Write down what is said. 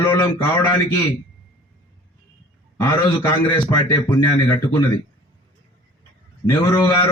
కల్లోలం కావడానికి ఆ రోజు కాంగ్రెస్ పార్టీ పుణ్యాన్ని కట్టుకున్నది. నెహ్రూ గారు.